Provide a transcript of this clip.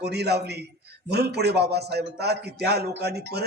कोणी लावली? म्हणून पुढे बाबासाहेब म्हणतात की त्या लोकांनी परत.